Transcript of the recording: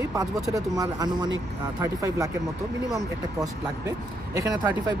5 বছরে তোমার আনুমানিক 35 লাখের মতো মিনিমাম একটা কস্ট লাগবে। এখানে 35।